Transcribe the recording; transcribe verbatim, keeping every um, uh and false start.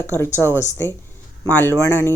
खरी चव असते. मालवण आणि.